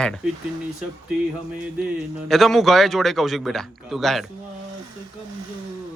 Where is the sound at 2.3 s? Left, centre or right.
Centre.